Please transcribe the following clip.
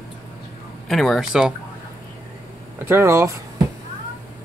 Anywhere. So I turn it off.